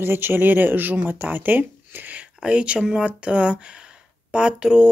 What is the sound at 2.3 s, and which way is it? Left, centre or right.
Speech, right.